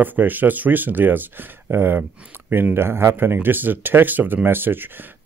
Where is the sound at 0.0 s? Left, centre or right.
Right.